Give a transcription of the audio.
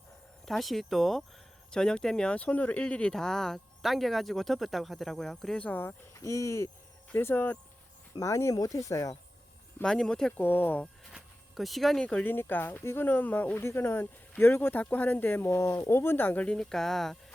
다시 또 저녁 되면 손으로 일일이 다 당겨 가지고 덮었다고 하더라고요. 그래서 많이 못했어요. 많이 못했고 그 시간이 걸리니까 이거는 뭐 우리는 열고 닫고 하는데 뭐 5분도 안 걸리니까.